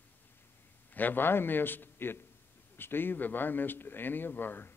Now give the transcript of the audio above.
Have I missed it, Steve? Have I missed any of our?